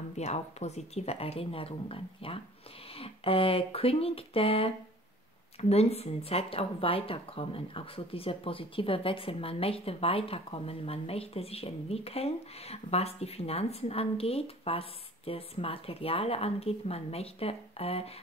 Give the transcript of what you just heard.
Wir auch positive Erinnerungen, ja. König der Münzen zeigt auch Weiterkommen, auch so dieser positive Wechsel. Man möchte weiterkommen, man möchte sich entwickeln, was die Finanzen angeht, was das Materiale angeht. Man möchte